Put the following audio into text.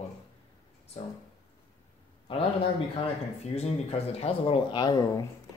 So I imagine that would be kind of confusing because it has a little arrow.